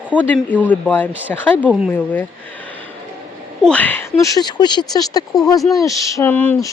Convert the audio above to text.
Ходимо і улибаємося. Хай Бог милує. Ой, ну щось хочеться ж такого, знаєш.